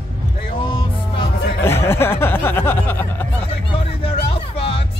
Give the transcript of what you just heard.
They all smelt it. So they got in their Alphard.